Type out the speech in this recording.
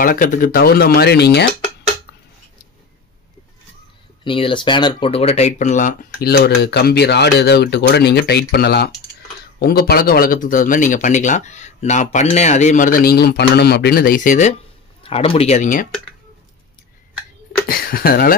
பழக்கத்துக்கு தகுந்த மாதிரி நீங்கள் இதில் ஸ்பேனர் போட்டு கூட டைட் பண்ணலாம், இல்லை ஒரு கம்பி ராடு ஏதோ விட்டு கூட நீங்கள் டைட் பண்ணலாம். உங்கள் பழக்க வழக்கத்துக்கு தகுந்த மாதிரி நீங்கள் பண்ணிக்கலாம். நான் பண்ணேன் அதே மாதிரி தான் நீங்களும் பண்ணணும் அப்படின்னு தயவுசெய்து அடம் பிடிக்காதீங்க. அதனால்.